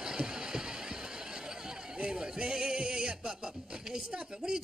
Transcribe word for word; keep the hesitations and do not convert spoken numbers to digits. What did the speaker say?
Hey, hey, hey, hey, hey, up, up, up. Hey, stop it. What are you